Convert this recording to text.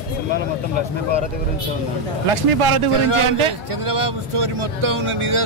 సినిమాలో మొత్తం లక్ష్మీ పార్వతి గురించి ఉందండి. లక్ష్మీ పార్వతి గురించి అంటే చంద్రబాబు స్టోరీ మొత్తం ఉన్న నిజ.